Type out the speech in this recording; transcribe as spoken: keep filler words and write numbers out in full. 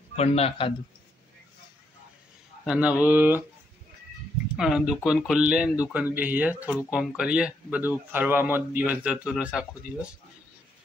પણ ના ખાધું. અને હવે દુકાન ખોલીએ ને દુકાન બેસીએ, થોડું કામ કરીએ, બધું ફરવામાં દિવસ જતો રહેશે આખો દિવસ.